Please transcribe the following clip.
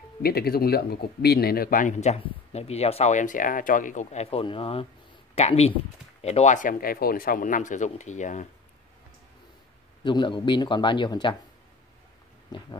Biết được cái dung lượng của cục pin này được bao nhiêu phần trăm. Đấy, video sau em sẽ cho cái cục iPhone nó cạn pin để đo xem cái iPhone sau một năm sử dụng thì dung lượng của pin nó còn bao nhiêu phần trăm.